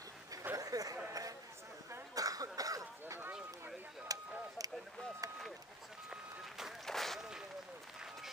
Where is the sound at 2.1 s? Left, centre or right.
Right.